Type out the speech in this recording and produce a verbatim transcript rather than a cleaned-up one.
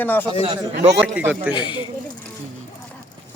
বকর কি করতেছে?